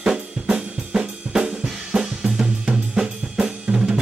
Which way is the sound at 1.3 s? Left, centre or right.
Centre.